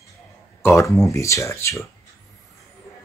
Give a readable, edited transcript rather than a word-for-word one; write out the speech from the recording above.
কর্ম বিচার্য।